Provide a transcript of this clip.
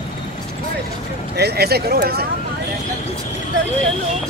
ऐसे करो, ऐसे। दर्शन हो।